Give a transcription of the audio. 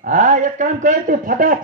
હા, એક કામ કર, તું ફટાફટ.